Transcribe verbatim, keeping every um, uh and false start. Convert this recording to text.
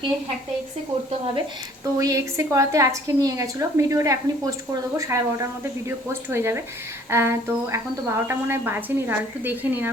একটা এক্সরে করতে হবে, তো ওই এক্সরে করাতে আজকে নিয়ে গেছিলো। ভিডিওটা এখনই পোস্ট করে দেবো, সাড়ে বারোটার মধ্যে ভিডিও পোস্ট হয়ে যাবে। তো এখন তো বারোটা মনে হয় বাজেনি, আর একটু দেখে নিন।